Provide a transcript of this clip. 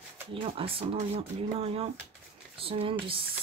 Lion, ascendant Lion, lune en Lion, semaine du